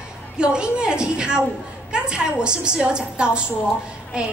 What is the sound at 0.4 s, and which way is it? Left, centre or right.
A woman's voice, centre.